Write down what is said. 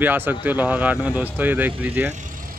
भी आ सकते हो लोहाघाट में दोस्तों, ये देख लीजिए।